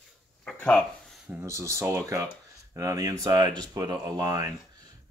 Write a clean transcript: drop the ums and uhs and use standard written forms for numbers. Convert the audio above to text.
A cup. And this is a solo cup. And on the inside, just put a line.